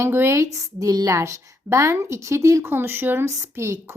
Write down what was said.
Language, diller. Ben iki dil konuşuyorum. Speak.